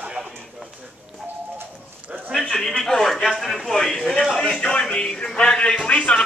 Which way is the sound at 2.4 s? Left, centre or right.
Centre.